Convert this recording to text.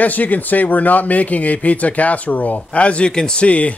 Guess you can say we're not making a pizza casserole. As you can see,